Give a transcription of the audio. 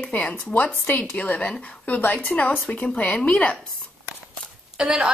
Fans, what state do you live in? We would like to know so we can plan meetups. And then